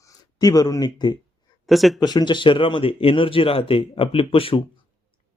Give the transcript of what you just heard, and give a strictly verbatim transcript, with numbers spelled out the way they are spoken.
ती भरून निघते. तसेच पशूंच्या शरीरामध्ये एनर्जी राहते. आपले पशु.